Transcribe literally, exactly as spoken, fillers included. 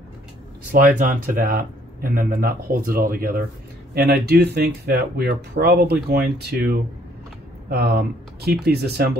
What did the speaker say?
Slides onto that, and then the nut holds it all together. And I do think that we are probably going to um, keep these assemblies.